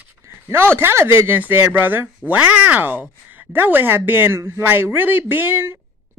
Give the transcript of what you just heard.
No television, said brother. Wow. That would have been like really being.